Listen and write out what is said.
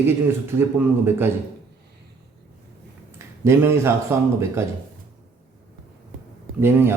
4개 중에서 2개 뽑는 거 몇 가지? 4명이서 악수하는 거 몇 가지? 4명이.